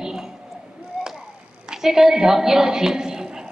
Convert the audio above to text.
セカンド湯木。